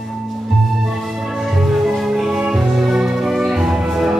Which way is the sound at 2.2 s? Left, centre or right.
Centre.